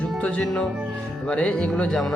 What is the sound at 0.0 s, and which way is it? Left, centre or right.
Music, centre.